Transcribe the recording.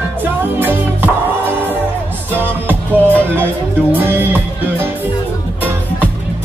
Some call it the weed.